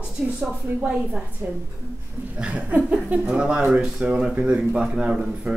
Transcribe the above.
To softly wave at him. Well, I'm Irish, so and I've been living back in Ireland for